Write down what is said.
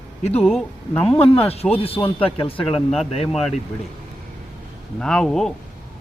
ಇದು ನಮ್ಮನ್ನು ಶೋಧಿಸುವಂಥ ಕೆಲಸಗಳನ್ನು ದಯಮಾಡಿ ಬಿಡಿ. ನಾವು.